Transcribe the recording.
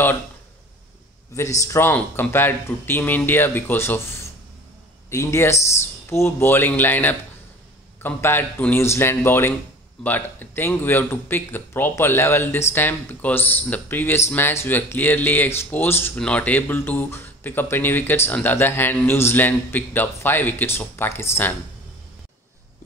Are very strong compared to Team India because of India's poor bowling lineup compared to New Zealand bowling. But I think we have to pick the proper level this time, because in the previous match we were clearly exposed, we were not able to pick up any wickets. On the other hand, New Zealand picked up 5 wickets of Pakistan.